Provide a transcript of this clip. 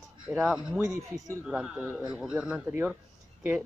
Era muy difícil durante el gobierno anterior que